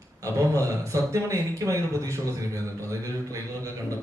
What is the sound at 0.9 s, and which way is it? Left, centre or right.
A man's voice, right.